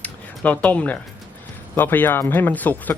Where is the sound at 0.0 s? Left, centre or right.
Centre.